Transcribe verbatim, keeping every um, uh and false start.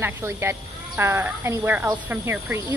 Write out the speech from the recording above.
Actually get uh, anywhere else from here pretty easily.